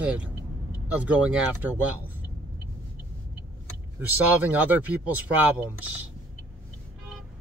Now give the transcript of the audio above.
Of going after wealth. You're solving other people's problems.